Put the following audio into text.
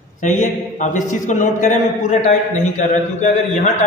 सही है। आप इस चीज़ को नोट करें, मैं पूरा टाइट नहीं कर रहा, क्योंकि अगर यहाँ